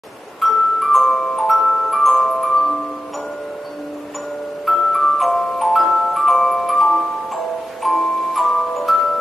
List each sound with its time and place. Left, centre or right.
0.4 s glockenspiel: centre
4.6 s music: centre